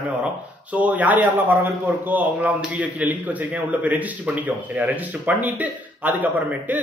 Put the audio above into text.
வரோம். ஸோ யார் யாரெல்லாம் வர விருப்பம் இருக்கோ அவங்களாம் வந்து வீடியோ கீழே லிங்க் வச்சிருக்கேன், உள்ள போய் ரெஜிஸ்டர் பண்ணிக்கோங்க. சரியா? ரெஜிஸ்டர் பண்ணிட்டு அதுக்கப்புறமேட்டு.